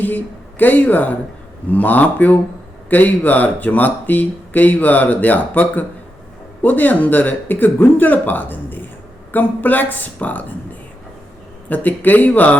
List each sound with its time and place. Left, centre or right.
0.6 s speech: left
11.7 s speech: left